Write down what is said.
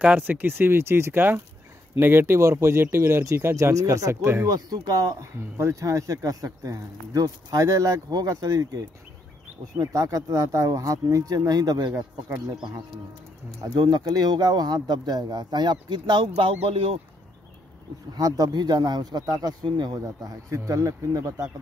प्रकार से किसी भी चीज़ का नेगेटिव और पॉजिटिव एनर्जी का जांच कर सकते हैं। कोई भी वस्तु का परीक्षण ऐसे कर सकते हैं। जो फायदे लायक होगा शरीर के, उसमें ताकत रहता है, वो हाथ नीचे नहीं दबेगा पकड़ने पर हाथ में। और जो नकली होगा वो हाथ दब जाएगा, चाहे आप कितना ही बाहुबली हो, हाथ दब ही जाना है, उसका ताकत शून्य हो जाता है। सिर्फ चलने फिरने पर ताकत।